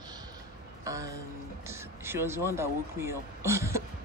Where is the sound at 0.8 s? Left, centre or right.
Centre.